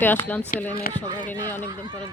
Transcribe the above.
আসলাম ছেলে মেয়ে সবাই নিয়ে অনেকদিন পরে।